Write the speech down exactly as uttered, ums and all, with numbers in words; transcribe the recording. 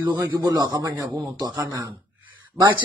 Lunga kibo lwakamanya bu muntu akananga.